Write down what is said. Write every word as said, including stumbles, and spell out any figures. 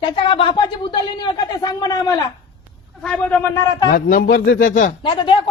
त्याच्या का बापाची बुद्ध लेणी का ते सांग म्हणा आम्हाला. साहेब होतं म्हणणार आता. नंबर दे त्याचा. नाही तर दे.